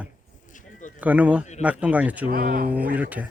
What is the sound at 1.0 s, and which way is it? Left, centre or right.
Speech, centre.